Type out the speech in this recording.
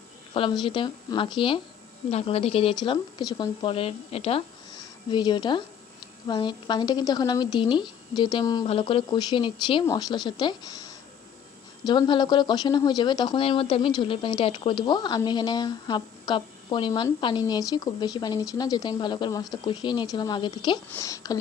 পোলাও মাংসের সাথে মাখিয়ে ঢাকনা ঢেকে দিয়েছিলাম। কিছুক্ষণ পরের এটা ভিডিওটা। পানিটা কিন্তু এখন আমি দিইনি, যেহেতু আমি ভালো করে কষিয়ে নিচ্ছি মশলার সাথে। যখন ভালো করে কষানো হয়ে যাবে তখন এর মধ্যে আমি ঝোলের পানিটা অ্যাড করে দেবো। আমি এখানে হাফ কাপ পরিমাণ পানি নিয়েছি, খুব বেশি পানি নিচ্ছি না, যেহেতু আমি ভালো করে মশলা কষিয়ে নিয়েছিলাম আগে থেকে। খালি।